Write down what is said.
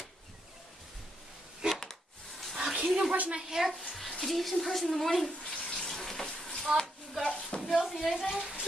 I can't even brush my hair. I do some person in the morning. You girls need anything?